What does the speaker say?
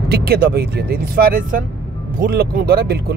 ଟିକେ ଦବେଇ ଦିଅନ୍ତୁ। ଇନ୍ସପାୟାରେସନ୍ ଭୁଲ ଲୋକଙ୍କ ଦ୍ୱାରା ବିଲକୁଲ।